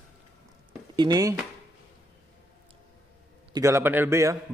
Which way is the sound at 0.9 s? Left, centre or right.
Centre.